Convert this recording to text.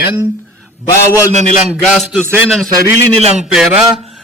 Bawal na nilang gastusin ang sarili nilang pera.